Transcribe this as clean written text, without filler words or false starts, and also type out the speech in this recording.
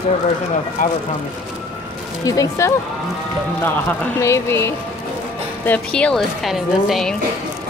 Their version of Abercrombie. You think so? Nah. Maybe. The appeal is kind of the same.